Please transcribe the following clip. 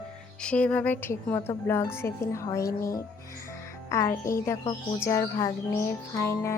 সেইভাবে ঠিকমতো ব্লগ সেদিন হয়নি। আর এই দেখো পূজার ভাগ্নের ফাইনাল।